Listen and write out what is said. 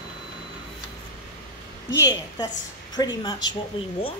Yeah, that's pretty much what we want.